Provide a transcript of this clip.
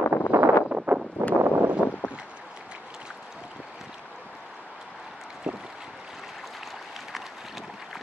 (no speech)